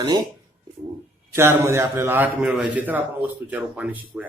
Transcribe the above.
आणि 4 मध्ये आपल्याला 8 मिळवायचे, तर आपण वस्तूच्या रूपाने शिकूया.